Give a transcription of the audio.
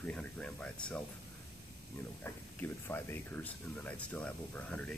300 grand by itself. You know, I could give it 5 acres, and then I'd still have over 100